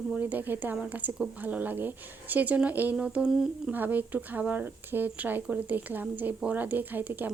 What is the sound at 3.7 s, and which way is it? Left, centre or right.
Speech, right.